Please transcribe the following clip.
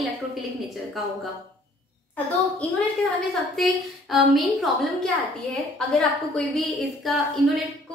Electrophilic nature का होगा। तो इनोलेट के साथ में सबसे मेन प्रॉब्लम क्या आती है, अगर आपको कोई भी इसका इनोलेट को